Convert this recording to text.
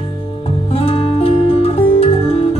(no speech)